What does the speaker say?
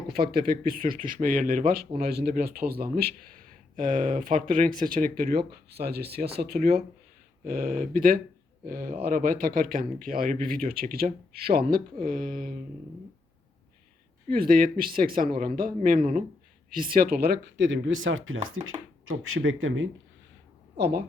Ufak tefek bir sürtüşme yerleri var. Onun haricinde biraz tozlanmış. Farklı renk seçenekleri yok. Sadece siyah satılıyor. Bir de arabaya takarken ki ayrı bir video çekeceğim. Şu anlık %70-80 oranında memnunum. Hissiyat olarak dediğim gibi sert plastik. Çok bir şey beklemeyin. Ama